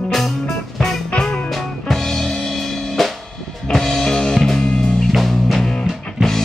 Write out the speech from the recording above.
(no speech)